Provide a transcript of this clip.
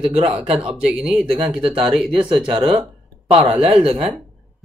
Kita gerakkan objek ini dengan kita tarik dia secara paralel dengan